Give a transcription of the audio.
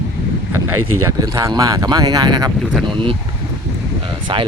ท่านใดที่อยากเดินทางมาก็มาง่ายๆนะครับ อยู่ถนน สาย